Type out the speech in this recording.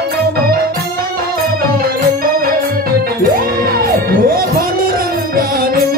ఓ Panduranga.